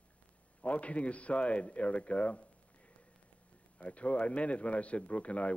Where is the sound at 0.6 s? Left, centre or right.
Left.